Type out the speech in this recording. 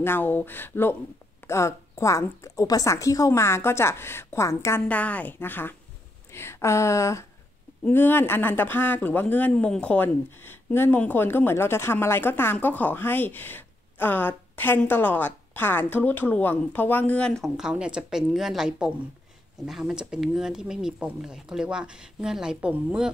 เงา ขวางอุปสรรคที่เข้ามาก็จะขวางกั้นได้นะคะ เงื่อนอนันตภาคหรือว่าเงื่อนมงคล เงื่อนมงคลก็เหมือนเราจะทำอะไรก็ตามก็ขอให้ แทงตลอดผ่านทะลุทะลวง เพราะว่าเงื่อนของเขาเนี่ยจะเป็นเงื่อนไร้ปมเห็นไหมคะมันจะเป็นเงื่อนที่ไม่มีปมเลยเขาเรียกว่าเงื่อนไร้ปมเมื่อ